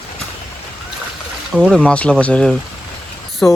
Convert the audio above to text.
ওরে মাছ লাফাচ্ছে রে। সো।